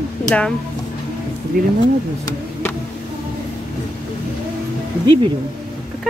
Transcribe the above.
Да. Две лимонадницы. Где берем? Какая?